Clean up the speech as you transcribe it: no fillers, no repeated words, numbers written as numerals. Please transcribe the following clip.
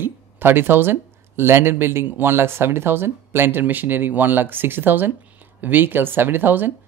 30,000, land and building 1,70,000, plant and machinery 1,60,000, vehicle 70,000.